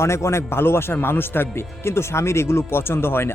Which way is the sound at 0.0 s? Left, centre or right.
Left.